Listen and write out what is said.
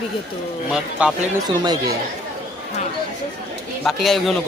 घेतो. मग पापलेट आणि सुरमई घे. बाकी काय घेऊ नको.